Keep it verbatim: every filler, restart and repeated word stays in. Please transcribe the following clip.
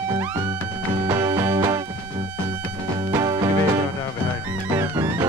Put your beer down, down behind.